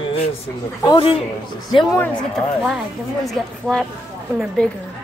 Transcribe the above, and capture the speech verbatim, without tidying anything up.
Oh, then, them ones get the flag. Them ones get flat when they're bigger.